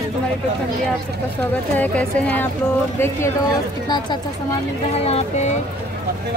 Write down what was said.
हमारी YouTube family, आप सबका स्वागत है। कैसे हैं आप लोग? देखिए दोस्त, कितना अच्छा अच्छा सामान मिल रहा है यहाँ पे।